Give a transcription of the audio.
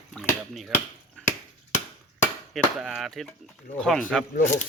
นี่ครับ นี่ครับ เฮ็ดสะอาด เฮ็ดคล่องครับ โล